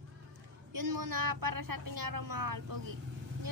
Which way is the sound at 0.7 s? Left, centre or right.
Right.